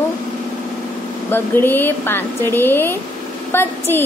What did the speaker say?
બગડે પાંચડે 25.